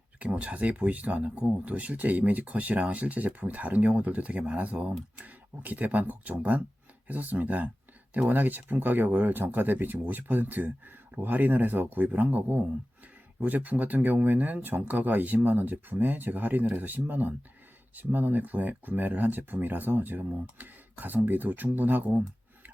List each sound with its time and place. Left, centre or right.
0.2 s speech: right